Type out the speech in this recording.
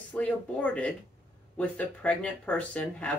Aborted, with the pregnant person